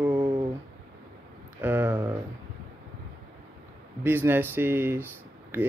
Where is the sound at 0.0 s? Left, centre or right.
Centre.